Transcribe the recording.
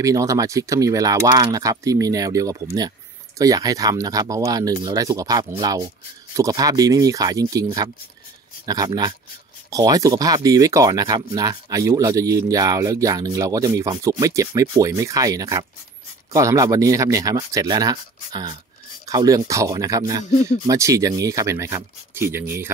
พี่น้องสมาชิกถ้ามีเวลาว่างนะครับ ที่มีแนวเดียวกับผมเนี่ยก็อยากให้ทำนะครับ เพราะว่าหนึ่งเราได้สุขภาพของเรา สุขภาพดีไม่มีขายจริงๆครับ นะครับนะ ขอให้สุขภาพดีไว้ก่อนนะครับนะอายุเราจะยืนยาวแล้วอย่างหนึ่งเราก็จะมีความสุขไม่เจ็บไม่ป่วยไม่ไข้นะครับ ก็สำหรับวันนี้นะครับเนี่ยครับเสร็จแล้วนะฮะ เข้าเรื่องต่อนะครับนะ มาฉีดอย่างนี้ครับเห็นไหมครับ ฉีดอย่างนี้ครับ